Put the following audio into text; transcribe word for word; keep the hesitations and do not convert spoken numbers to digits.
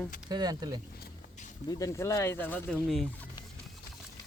খেয়ে দেন তাহলে। দুই দিন খেলাই, তারপর দেখুনি।